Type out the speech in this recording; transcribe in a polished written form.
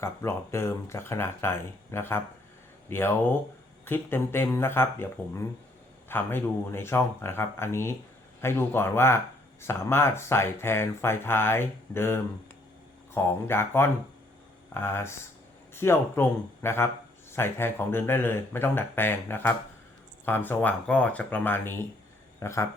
กับหลอดเดิมจะขนาดไหนนะครับ เดี๋ยวคลิปเต็มๆนะครับ เดี๋ยวผมทำให้ดูในช่องนะครับ อันนี้ให้ดูก่อนว่าสามารถใส่แทนไฟท้ายเดิม ของดากอน เขี้ยวตรงนะครับ ใส่แทนของเดิมได้เลย ไม่ต้องดัดแปลงนะครับ ความสว่างก็จะประมาณนี้ นะครับ